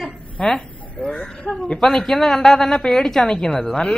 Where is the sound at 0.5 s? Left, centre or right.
Centre.